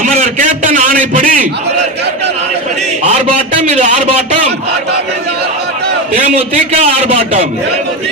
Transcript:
அமரர் கேப்டன் ஆணைப்படி ஆர்ப்பாட்டம், இது ஆர்ப்பாட்டம். தேமுதிக ஆர்ப்பாட்டம்.